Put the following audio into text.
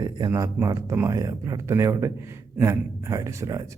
എന്ന ആത്മാർത്ഥമായ പ്രാർത്ഥനയോടെ ഞാൻ ഹാരിസ് രാജ്.